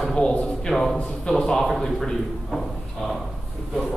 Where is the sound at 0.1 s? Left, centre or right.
Left.